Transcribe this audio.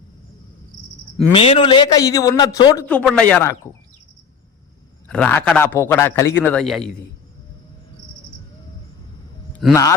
మేను లేక ఇది ఉన్న చోటు చూపండి అయ్యా నాకు. రాకడా పోకడా కలిగినదయ్యా ఇది. నా.